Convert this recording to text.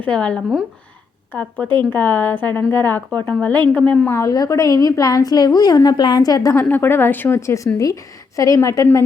వాళ్ళము. కాకపోతే ఇంకా సడన్గా రాకపోవటం వల్ల ఇంకా మేము మామూలుగా కూడా ఏమీ ప్లాన్స్ లేవు. ఏమన్నా ప్లాన్ చేద్దామన్నా కూడా వర్షం వచ్చేసింది. సరే మటన్.